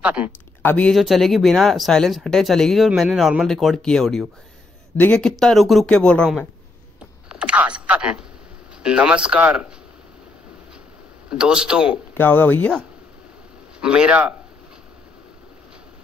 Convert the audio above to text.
अभी ये जो चलेगी बिना साइलेंस हटे चलेगी, जो मैंने नॉर्मल रिकॉर्ड किया ऑडियो। देखिए कितना रुक रुक के बोल रहा हूँ मैं। नमस्कार दोस्तों, क्या होगा भैया? मेरा।